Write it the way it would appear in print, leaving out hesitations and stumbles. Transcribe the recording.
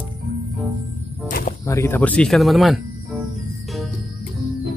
Mari kita bersihkan teman-teman.